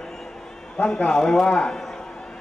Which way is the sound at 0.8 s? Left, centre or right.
Left.